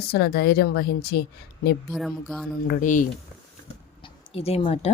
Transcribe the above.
మనస్సున ధైర్యం వహించి నిబ్బరముగా నుండుడి. ఇదే మాట.